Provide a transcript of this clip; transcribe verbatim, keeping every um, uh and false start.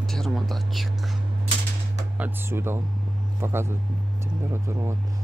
Термодатчик. Отсюда он показывает температуру. Вот.